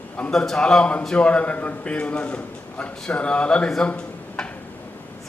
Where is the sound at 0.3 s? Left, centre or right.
Centre.